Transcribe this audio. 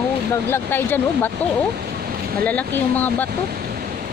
Laglag tayo dyan, oh, bato, oh. Malalaki yung mga bato.